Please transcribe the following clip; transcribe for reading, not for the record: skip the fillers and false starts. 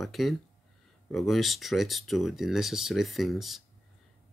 Parking. We're going straight to the necessary things.